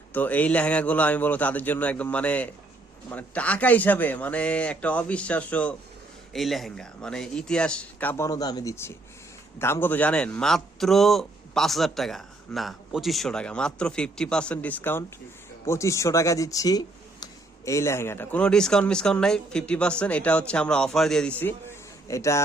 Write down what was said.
তো এই লেহেঙ্গাগুলো আমি বলবো তাদের জন্য একদম মানে মানে টাকা হিসাবে মানে একটা অবিশ্বাস্য এই লেহেঙ্গা, মানে ইতিহাস কাঁপানো দামে দিচ্ছি। দাম কত জানেন? মাত্র 5000 টাকা না, 2500 টাকা, মাত্র 50% ডিসকাউন্ট, 2500 টাকা দিচ্ছি এই লেহেঙ্গাটা। কোনো ডিসকাউন্ট মিসকাউন্ট নাই, 50%। এটা হচ্ছে আমরা অফার দিয়ে দিচ্ছি এটা।